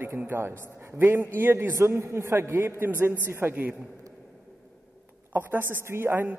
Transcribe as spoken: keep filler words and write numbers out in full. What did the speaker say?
Geist. Wem ihr die Sünden vergebt, dem sind sie vergeben. Auch das ist wie ein